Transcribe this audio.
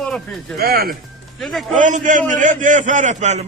Bəli. Onu demir, deyə Fərhad müəllim.